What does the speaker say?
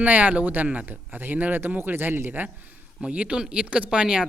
नाही आलं उदाहरणार्थ, आता हे नळ तर मोकळे झालेले आहेत हा. मग इथून इतकंच पाणी.